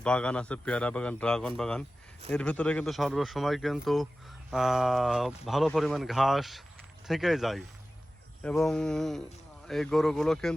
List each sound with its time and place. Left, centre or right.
0.0 s speech: centre